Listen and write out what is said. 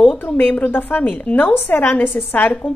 Outro membro da família. Não será necessário